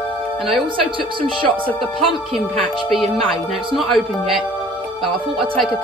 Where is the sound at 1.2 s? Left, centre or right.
Right.